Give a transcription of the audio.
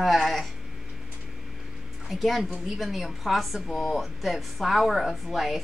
Again, believe in the impossible, the flower of life.